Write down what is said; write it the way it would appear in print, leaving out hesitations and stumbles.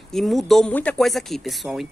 E mudou muita coisa aqui, pessoal.